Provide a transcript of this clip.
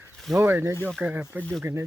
જોવાય ને જો કે પદ્યો કે.